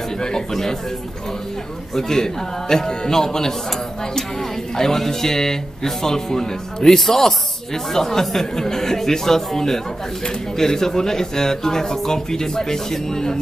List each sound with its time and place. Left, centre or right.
0.5 s speech: centre
2.0 s speech: centre